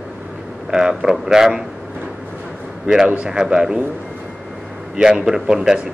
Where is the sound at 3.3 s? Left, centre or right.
Centre.